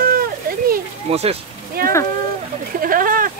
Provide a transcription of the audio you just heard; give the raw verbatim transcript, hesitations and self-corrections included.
Ini Moses. Yang.